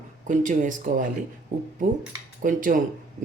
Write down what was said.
కొంచెం వేసుకోవాలి. ఉప్పు కొంచెం.